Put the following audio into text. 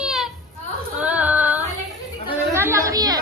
क्या लग रही है?